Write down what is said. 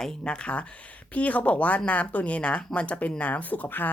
นะคะ พี่เขาบอกว่าน้ำตัวนี้นะ มันจะเป็นน้ำสุขภาพ